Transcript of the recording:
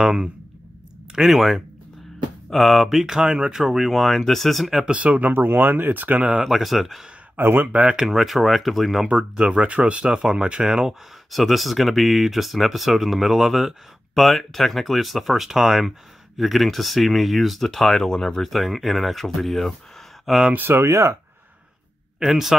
Anyway, Be Kind Retro Rewind. This isn't episode number 1. It's gonna, like I said, I went back and retroactively numbered the retro stuff on my channel. So this is going to be just an episode in the middle of it. But technically it's the first time you're getting to see me use the title and everything in an actual video. So yeah. Inside.